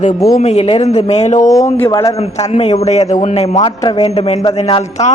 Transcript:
பூமியிலிருந்து மேலோங்கி வளரும் தன்மை உடையது. உன்னை மாற்ற வேண்டும் என்பதனால் தான்.